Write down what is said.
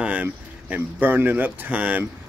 And burning up time.